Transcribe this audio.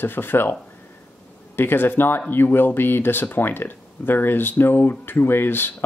to fulfill. Because if not, you will be disappointed. There is no two ways.